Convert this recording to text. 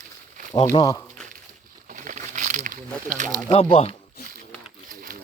ออกเนาะ เอาบ่